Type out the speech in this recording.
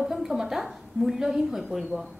ক্ষমতা মূল্যহীন হৈ পৰিব।